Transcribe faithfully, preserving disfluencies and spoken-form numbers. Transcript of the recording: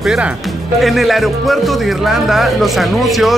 Espera. En el aeropuerto de Irlanda, los anuncios.